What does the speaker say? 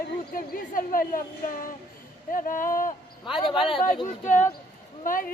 ভূতের বিচার পাইলাম না। এরা ভূতের।